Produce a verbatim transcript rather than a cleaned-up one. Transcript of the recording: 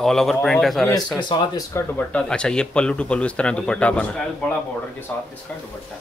All over print है सारा इसके साथ इसका दुपट्टा। अच्छा, ये पल्लू टू पल्लू इस तरह दुपट्टा बना, स्टाइल बड़ा बॉर्डर के साथ इसका दुपट्टा।